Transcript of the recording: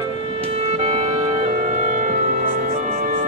(no speech)